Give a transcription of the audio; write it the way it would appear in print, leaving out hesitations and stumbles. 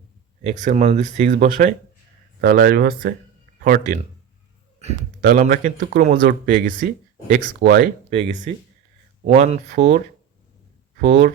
এক্সের মান যদি 6 বসাই তাহলে আসবে হচ্ছে 14। তাহলে আমরা কিন্তু ক্রমজোড় পেয়ে গেছি, এক্স ওয়াই পেয়ে গেছি 1 4 4।